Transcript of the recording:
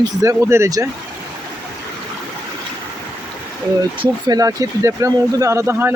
Size o derece. Çok felaket bir deprem oldu ve arada hala